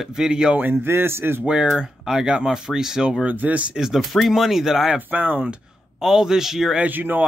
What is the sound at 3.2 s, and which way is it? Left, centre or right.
Speech, right.